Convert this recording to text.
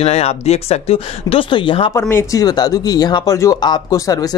है, आप देख सकते हो। दोस्तों यहाँ पर मैं एक चीज़ बता दूं कि यहाँ पर जो आपको सर्विसेज